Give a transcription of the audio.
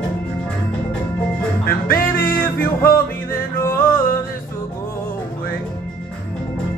And baby, if you hold me, then all of this will go away.